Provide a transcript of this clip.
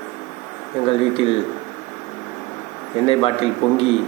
எங்கள் வீட்டில் எண்ணெய் பாட்டில் பொங்கி.